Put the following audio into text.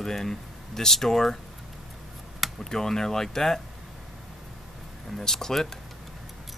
Then this door would go in there like that, and this clip.